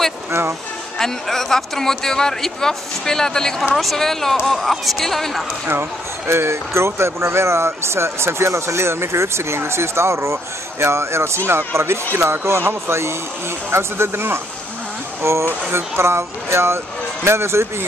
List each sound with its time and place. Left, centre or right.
0.3 s speech: right
0.9 s speech: centre
5.7 s speech: right